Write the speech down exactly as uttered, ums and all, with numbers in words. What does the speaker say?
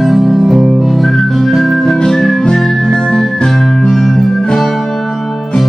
(no speech)